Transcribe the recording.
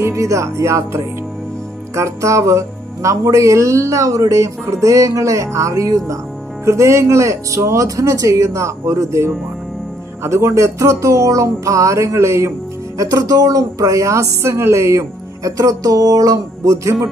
ജീവിത യാത്രയിൽ കർത്താവ് നമ്മുടെ എല്ലാവരുടെയും ഹൃദയങ്ങളെ അറിയുന്ന, ഹൃദയങ്ങളെ ശോധന ചെയ്യുന്ന ഒരു ദൈവമാണ്. അതുകൊണ്ട് എത്രത്തോളം ഭാരങ്ങളെയും എത്രത്തോളം പ്രയാസങ്ങളെയും എത്രത്തോളം ബുദ്ധിമുട്ട്.